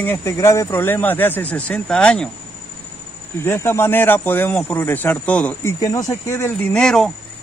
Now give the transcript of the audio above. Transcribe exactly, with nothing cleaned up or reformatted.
Este grave problema de hace sesenta años. Y de esta manera podemos progresar todo. Y que no se quede el dinero.